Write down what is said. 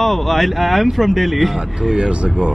Oh, I'm from Delhi. 2 years ago.